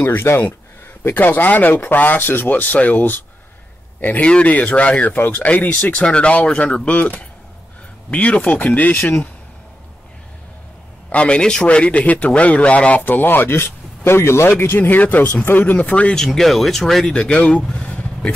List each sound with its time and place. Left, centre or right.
0.0 s speech: left
2.5 s speech: left
11.1 s speech: left
13.0 s speech: left
16.3 s speech: centre
17.1 s speech: left
17.6 s vehicle: centre